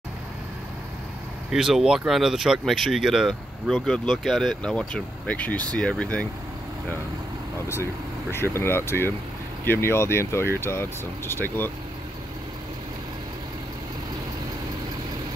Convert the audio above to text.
Here's a walk around of the truck. Make sure you get a real good look at it, and I want you to make sure you see everything. Obviously, we're shipping it out to you, giving you all the info here, Todd, so just take a look.